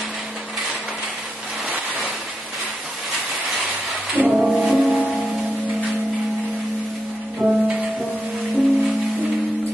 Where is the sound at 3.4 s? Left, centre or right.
Centre.